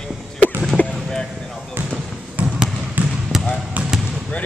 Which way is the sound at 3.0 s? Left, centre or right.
Right.